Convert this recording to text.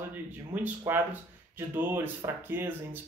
De muitos quadros de dores, fraqueza,